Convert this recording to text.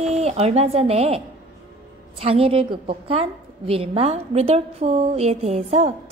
얼마 전에 장애를 극복한 윌마 루돌프에 대해서